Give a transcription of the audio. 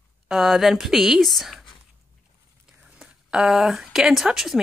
Then please get in touch with me.